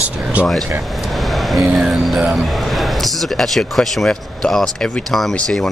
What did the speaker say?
Right. Okay. And this is actually a question we have to ask every time we see one.